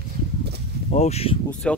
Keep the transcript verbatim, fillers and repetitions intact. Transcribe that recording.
Ó, o, o céu.